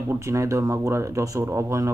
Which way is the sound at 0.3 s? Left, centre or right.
Right.